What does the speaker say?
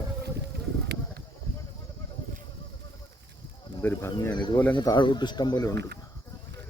എന്തൊരു ഭംഗിയാണ്. ഇതുപോലെ അങ്ങ് താഴോട്ട് ഇഷ്ടം പോലെ ഉണ്ട്.